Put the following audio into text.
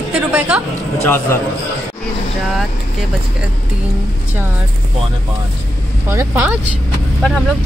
कितने रुपए का? 50,000। रात के बज गए 3, 4, 4:45। 4:45। पर हम लोग।